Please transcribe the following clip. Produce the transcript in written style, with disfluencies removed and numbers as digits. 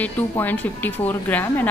2.54 gram and.